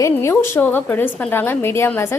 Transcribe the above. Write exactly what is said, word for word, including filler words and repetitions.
New ஷோவை produce பண்றாங்க media Mason.